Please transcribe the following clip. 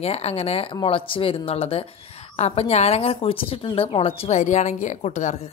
അങ്ങനെ മുളച്ച് വരുന്നുള്ളത്. അപ്പം ഞാനങ്ങനെ കുഴിച്ചിട്ടിട്ടുണ്ട്. മുളച്ച് വരികയാണെങ്കിൽ കൂട്ടുകാർക്ക്.